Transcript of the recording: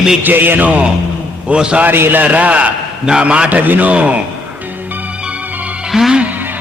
చేయను. ఓసారి ఇలా రా, నా మాట విను.